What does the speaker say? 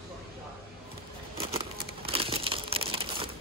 (no speech)